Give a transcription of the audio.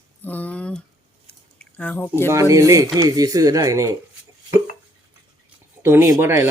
5 6 7 บาดนี้เลขที่สิซื้อได้นี่ ตัวนี้บ่ได้